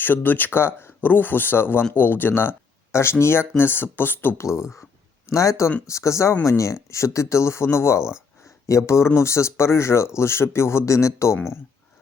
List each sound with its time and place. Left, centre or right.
0.0 s speech: left
4.4 s speech: left
5.3 s speech: left
6.4 s speech: left
8.4 s speech: left
9.0 s speech: left